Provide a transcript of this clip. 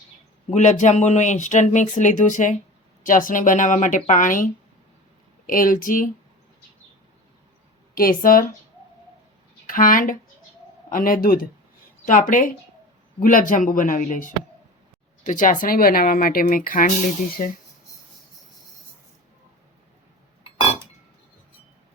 ગુલાબજાંબુનું instant mix લીધું છે. ચાસણી બનાવવા માટે પાણી, એલચી, કેસર, ખાંડ અને દૂધ. તો આપણે ગુલાબજાંબુ બનાવી લઈશું. તો ચાસણી બનાવવા માટે મેં ખાંડ લીધી છે.